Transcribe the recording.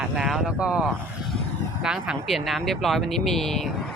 แล้วก็ ล้างถังเปลี่ยนน้ำเรียบร้อยวันนี้มี